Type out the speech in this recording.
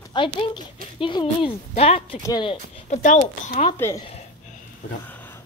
I think you can use that to get it, but that will pop it. Okay.